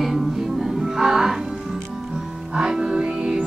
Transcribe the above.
In humankind. I believe.